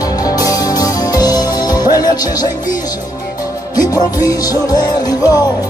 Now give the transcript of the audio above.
Pelle accesa in viso, d'improvviso le arrivò.